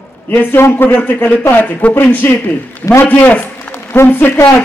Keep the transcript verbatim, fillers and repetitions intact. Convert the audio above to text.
Este om cu verticalitate, cu principii, modest, cum se cade.